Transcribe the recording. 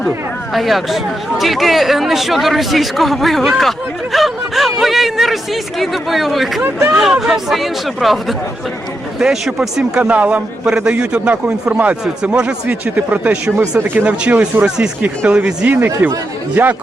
А як же? Тільки не щодо російського бойовика. Бо я і не російський, і не бойовик. А все інше правда. Те, що по всім каналам передають однакову інформацію, це може свідчити про те, що ми все-таки навчились у російських телевізійників, як